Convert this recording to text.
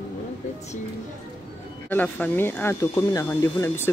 Bon appétit. La famille, ah, tokomi na rendez-vous na biso.